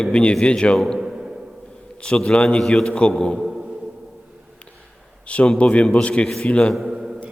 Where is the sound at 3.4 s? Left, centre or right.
Centre.